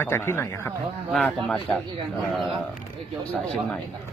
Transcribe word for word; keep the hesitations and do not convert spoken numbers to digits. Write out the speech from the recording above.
มาจากที่ไหนครับ น่าจะมาจาก สายเชียงใหม่